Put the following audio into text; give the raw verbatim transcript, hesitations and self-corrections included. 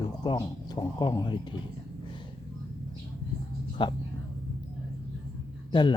ดูกล้องส่องกล้องให้ที ครับ ด้านหลัง